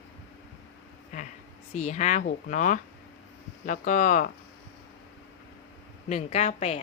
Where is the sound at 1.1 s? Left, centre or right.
Left.